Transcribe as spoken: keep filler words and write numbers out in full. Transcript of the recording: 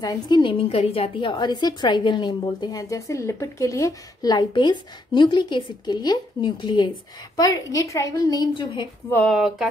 की नेमिंग करी जाती है और इसे ट्राइवियल नेम बोलते हैं। जैसे लिपिड के लिए lipase, nucleic acid के लिए न्यूक्लिएज। पर ये ट्राइवल नेम जो है का।